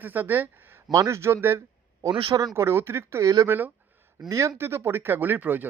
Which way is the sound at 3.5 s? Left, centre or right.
Right.